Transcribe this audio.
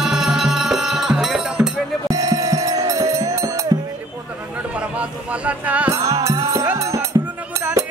వెళ్ళిపోతానన్నాడు పరమాత్మ మల్లన్న.